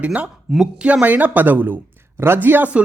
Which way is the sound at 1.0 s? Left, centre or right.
Right.